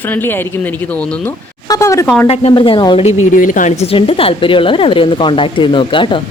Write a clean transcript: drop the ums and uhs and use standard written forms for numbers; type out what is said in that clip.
Friendly ആയിരിക്കും എന്ന് എനിക്ക് തോന്നുന്നു. അപ്പോൾ അവരുടെ കോൺടാക്ട് നമ്പർ ഞാൻ ഓൾറെഡി വീഡിയോയിൽ കാണിച്ചിട്ടുണ്ട്. താല്പര്യമുള്ളവർ അവരെ ഒന്ന് കോൺടാക്ട് ചെയ്ത് നോക്കുക കേട്ടോ.